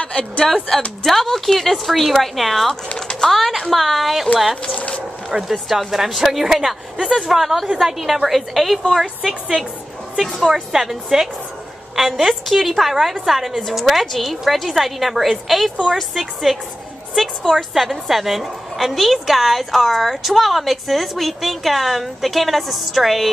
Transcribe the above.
A dose of double cuteness for you right now. On my left, or this dog that I'm showing you right now, this is Ronald. His ID number is A4666476. And this cutie pie right beside him is Reggie. Reggie's ID number is A4666477. And these guys are Chihuahua mixes. We think they came in as a stray.